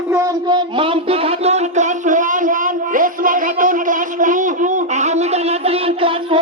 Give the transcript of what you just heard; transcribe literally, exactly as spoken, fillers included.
Mampi Khatun class one, Reshma Khatun class two, Ahmida Nazrin class.